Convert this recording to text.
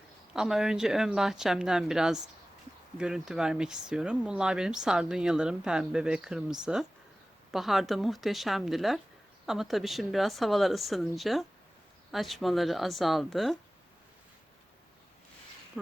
Ama önce ön bahçemden biraz görüntü vermek istiyorum. Bunlar benim sardunyalarım, pembe ve kırmızı. Baharda muhteşemdiler. Ama tabii şimdi biraz havalar ısınınca açmaları azaldı.